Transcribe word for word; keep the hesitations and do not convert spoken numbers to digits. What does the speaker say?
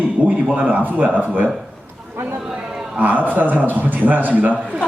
오 일 입원하면 아픈 거예요, 안 아픈 거예요? 아, 안 아프다는 사람 정말 대단하십니다.